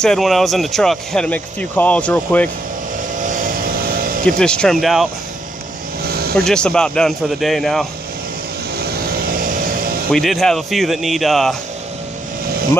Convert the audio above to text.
Said when I was in the truck, had to make a few calls real quick. Get this trimmed out. We're just about done for the day now. We did have a few that need